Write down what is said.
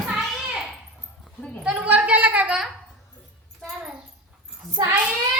तनु वर गेला का ग साई?